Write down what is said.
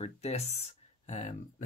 For this,